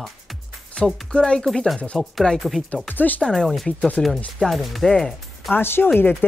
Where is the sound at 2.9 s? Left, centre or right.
Left.